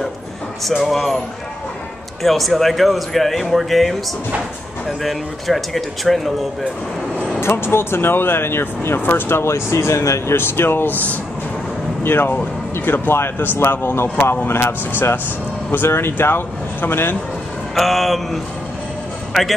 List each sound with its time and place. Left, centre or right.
0.7 s speech: centre
2.2 s speech: centre
7.3 s speech: left
9.4 s speech: left
10.3 s speech: left
12.0 s speech: left
17.7 s speech: centre